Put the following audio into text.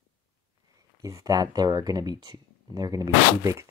is that there are going to be two big